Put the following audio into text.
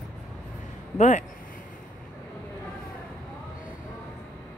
But.